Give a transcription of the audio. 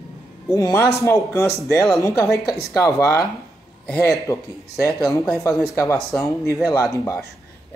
O máximo alcance dela nunca vai escavar reto aqui, certo? Ela nunca vai fazer uma escavação nivelada embaixo.